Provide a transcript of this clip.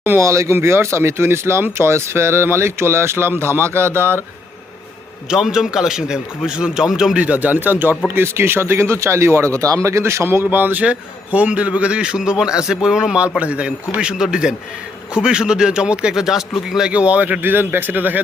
আসসালামু আলাইকুম ভিউয়ার্স, আমি তুহিন ইসলাম, চয়েস ফেয়ারের মালিক। চলে আসলাম ধামাকাদার জমজম কালেকশন। দেখেন খুবই সুন্দর জমজম ডিজাইন। জানি চান ঝটপটকে স্ক্রিনশট দিয়ে কিন্তু চাইলেই অর্ডার করতে। আমরা কিন্তু সমগ্র বাংলাদেশে হোম ডেলিভারি থেকে সুন্দরবন এসে পরিমাণ মাল পাঠিয়ে। দেখেন খুবই সুন্দর ডিজাইন, খুবই সুন্দর ডিজাইন, চমৎকার একটা just looking like wow একটা ডিজাইন। ব্যাক সাইডে দেখা।